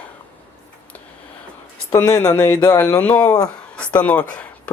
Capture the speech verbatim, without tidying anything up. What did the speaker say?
Станина не ідеально нова, станок.